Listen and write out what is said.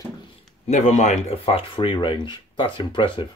Never mind a fat-free range. That's impressive.